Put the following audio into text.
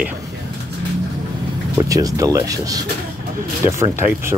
Which is delicious. Different types of